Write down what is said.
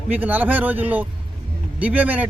మీకు 40 రోజుల్లో దివ్యమైన.